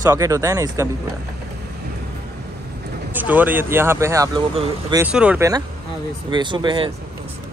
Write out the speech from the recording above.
Socket होता है ना इसका भी पूरा स्टोर यहाँ पे है आप लोगों को, वेसू रोड पे ना? हाँ, वेसू पे है।